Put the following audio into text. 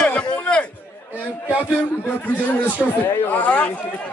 And Captain, we're going to present you with this trophy.